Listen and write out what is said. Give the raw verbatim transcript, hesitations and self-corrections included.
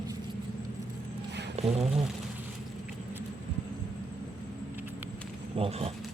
โอ้ บ่ครับ